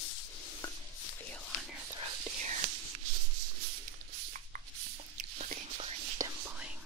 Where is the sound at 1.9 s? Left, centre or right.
Right.